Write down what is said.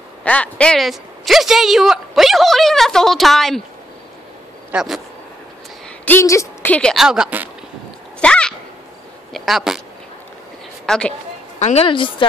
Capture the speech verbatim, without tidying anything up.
Ah, there it is. Tristan, you were, were you holding that the whole time? Oh. Dean, just kick it. Oh, God. Stop! Up. Okay. I'm gonna just start.